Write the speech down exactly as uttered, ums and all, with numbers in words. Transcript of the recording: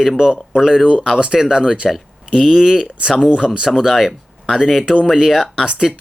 ചേരുമ്പോൾ ഉള്ളൊരു അവസ്ഥ എന്താണെന്ന് വെച്ചാൽ, ഈ സമൂഹം, സമുദായം അതിനേറ്റവും വലിയ അസ്തിത്വ.